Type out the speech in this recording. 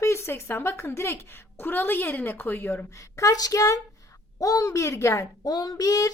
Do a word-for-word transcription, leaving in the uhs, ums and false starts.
yüz seksen. Bakın direkt kuralı yerine koyuyorum. Kaçgen? on bir gen. on bir.